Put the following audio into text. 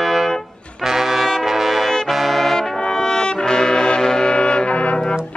(no speech)